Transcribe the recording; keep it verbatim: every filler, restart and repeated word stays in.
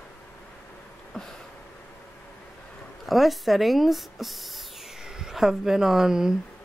My settings have been on.